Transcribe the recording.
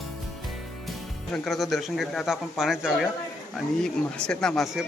शंकराचं दर्शन घेतलं, आता आपण पाण्यात जाऊया आणि मासे आहेत ना, मासे.